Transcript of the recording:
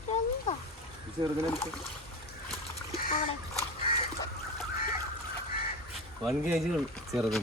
എന്താ? ചെറുതിനടിച്ച. അവിടെ. 1 kg ചെറുത്.